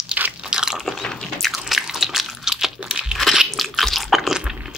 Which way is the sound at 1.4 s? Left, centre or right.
Centre.